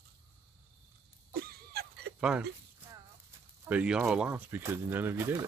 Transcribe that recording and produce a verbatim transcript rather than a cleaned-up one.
Five. But y'all lost because none of you did it.